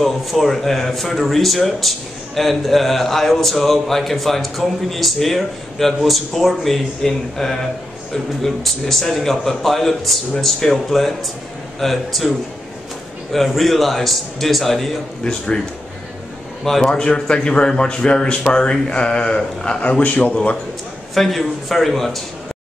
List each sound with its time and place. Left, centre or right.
0.0 s speech: centre
13.3 s speech: centre
16.6 s a man's voice: centre
19.8 s a man's voice: left
21.1 s speech: centre